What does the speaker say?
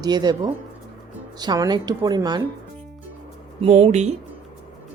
দিয়ে দেব সামান্য একটু পরিমাণ মৌরি।